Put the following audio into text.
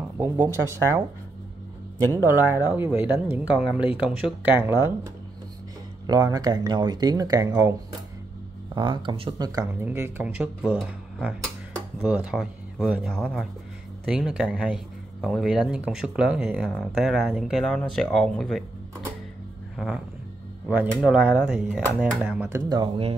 4466. Những đô la đó quý vị đánh những con âm ly công suất càng lớn, loa nó càng nhồi, tiếng nó càng ồn. Đó, công suất nó cần những cái công suất vừa vừa thôi, vừa nhỏ thôi, tiếng nó càng hay. Còn quý vị đánh những công suất lớn thì té ra những cái đó nó sẽ ồn quý vị. Đó. Và những đô la đó thì anh em nào mà tín đồ nghe.